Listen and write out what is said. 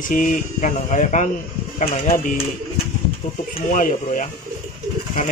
Kandang saya kan kandangnya ditutup semua ya bro ya, karena